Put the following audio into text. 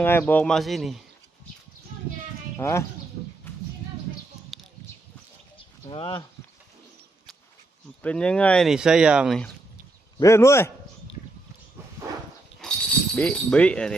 ไงบอกมาสินี่ ฮะ ฮะ มันเป็นยังไงนี่สายยางนี่ เบนเว้ย บิ บิ อันนี้